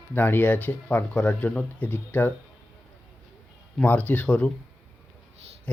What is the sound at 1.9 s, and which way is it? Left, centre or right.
Speech, left.